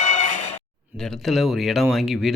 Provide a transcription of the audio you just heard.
இந்த இடத்துல ஒரு இடம் வாங்கி வீடு.